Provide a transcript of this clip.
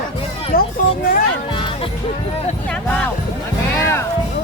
ลงทงเลย